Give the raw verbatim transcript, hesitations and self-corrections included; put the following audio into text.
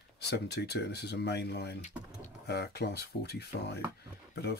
seven two two, and this is a mainline uh, class forty-five. But I've